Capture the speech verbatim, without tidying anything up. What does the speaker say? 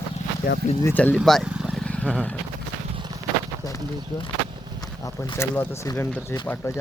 हे आपली दिदी चालली, बाय बाय. चालली इथं. आपण चाललो आता सिलेंडरचे पाठवायचे.